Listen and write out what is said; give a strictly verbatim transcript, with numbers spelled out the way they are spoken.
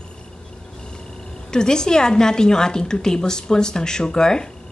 To this, i-add natin yung ating two tablespoons ng sugar.